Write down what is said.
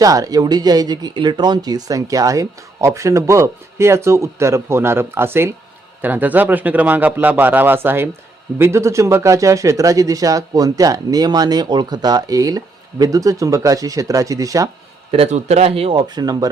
4 एवढी जी आहे जी की इलेक्ट्रॉनची संख्या आहे. ऑप्शन ब हे याचं उत्तर होणार असेल. त्यानंतरचा प्रश्न क्रमांक आपला 12वा असा आहे, विद्युत चुंबकाच्या क्षेत्राची दिशा कोणत्या नियमाने ओळखता येईल? विद्युत चुंबकाची क्षेत्राची दिशा, तर याचं उत्तर आहे ऑप्शन नंबर.